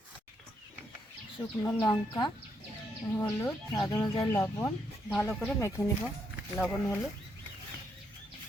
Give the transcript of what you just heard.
শুকনো লঙ্কা, হলুদ, স্বাদ অনুযায়ী লবণ, ভালো করে মেখে নিব লবণ হলুদ।